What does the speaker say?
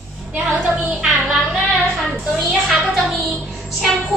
เนี่ยค่ะก็จะมีอ่างล้างหน้านะคะตรงนี้นะคะก็จะมีแชมพู